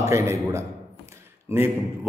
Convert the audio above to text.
అయినాయి కూడా. నీకు.